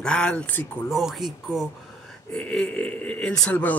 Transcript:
Psicológico. El Salvador.